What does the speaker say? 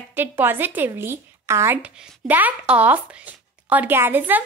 Affected positively and that of organism.